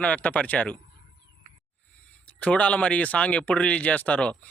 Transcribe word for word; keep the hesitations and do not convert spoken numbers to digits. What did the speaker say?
వ్యక్తపరిచారు. చూడాలి మరి ఈ సాంగ్ ఎప్పుడు రిలీజ్ చేస్తారో.